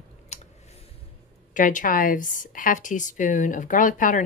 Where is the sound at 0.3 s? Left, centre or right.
Left.